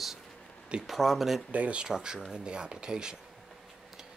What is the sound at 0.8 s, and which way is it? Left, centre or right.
Speech, centre.